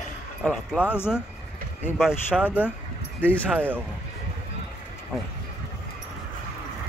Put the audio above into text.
Olha lá, Plaza Embaixada de Israel. Olha lá.